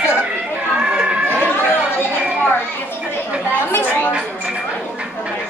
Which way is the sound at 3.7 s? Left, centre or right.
Left.